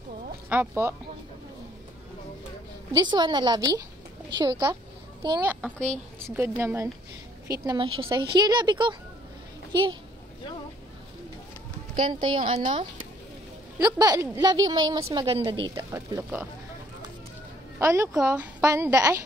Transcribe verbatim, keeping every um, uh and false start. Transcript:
Opo. This one na, Labi? Sure ka? Tingin nga. Okay. It's good naman. Fit naman siya sa'yo. Here, Labi ko. Here. Ganito yung ano. Look ba, Labi, may mas maganda dito. Oh, look oh. Oh, look oh. Panda. Ay,